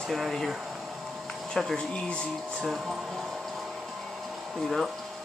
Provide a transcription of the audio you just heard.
Get out of here. Chapter's easy to lead up.